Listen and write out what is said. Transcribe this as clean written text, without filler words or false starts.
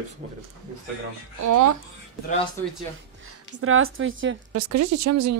Смотрит Инстаграм. О! Здравствуйте. Здравствуйте. Расскажите, чем занимаетесь?